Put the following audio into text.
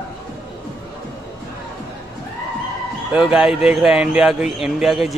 तो गाइस देख रहे हैं इंडिया के।